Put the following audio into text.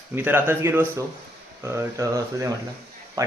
मी तर आताच गेलो असतो, बट असू दे म्हटलं.